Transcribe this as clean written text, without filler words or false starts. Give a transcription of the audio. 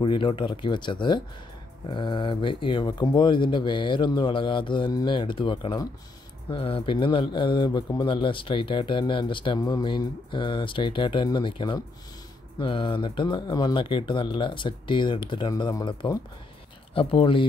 കുഴിയിലോട്ട് ഇറക്കി വെച്ചത്. വെക്കുമ്പോൾ ഇതിന്റെ വേരൊന്നും ഇളകാതെ തന്നെ എടുത്ത് വെക്കണം. പിന്നെ അത് വെക്കുമ്പോൾ നല്ല സ്ട്രൈറ്റായിട്ട് തന്നെ അതിന്റെ സ്റ്റെമ്മ് മെയിൻ സ്ട്രൈറ്റായിട്ട് തന്നെ നിൽക്കണം. എന്നിട്ട് മണ്ണൊക്കെ ഇട്ട് നല്ല സെറ്റ് ചെയ്തെടുത്തിട്ടുണ്ട് നമ്മളിപ്പം. അപ്പോൾ ഈ